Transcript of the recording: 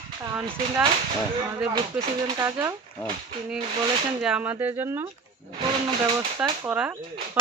Councillor, আমাদের booth president কাজল, তিনি বলেছেন যে আমাদের জন্য কোনো ব্যবস্থা করা।